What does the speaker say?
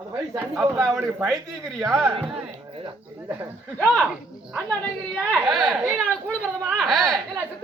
அப்ப அவனுக்கு பைத்தியங்கிறியா? யோ, அண்ணா நகரியா நீ நான் கூட பிறந்தமா இல்ல?